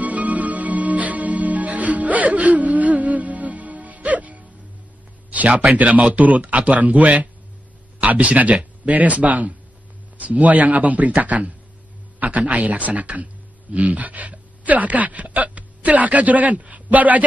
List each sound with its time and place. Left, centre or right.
0.0 s music: right
5.3 s speech: right